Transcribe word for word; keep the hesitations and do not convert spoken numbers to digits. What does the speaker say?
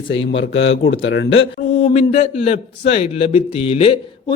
Design work കൊടുത്തിട്ടുണ്ട്. റൂമിന്റെ left സൈഡിലെ ഭിത്തിയിൽ.